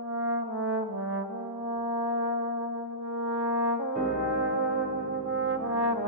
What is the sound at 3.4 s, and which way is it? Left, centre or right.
Brass instrument, right.